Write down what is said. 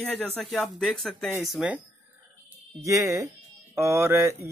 है जैसा कि आप देख सकते हैं इसमें ये और।